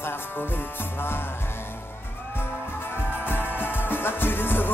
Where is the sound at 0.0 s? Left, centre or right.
Left.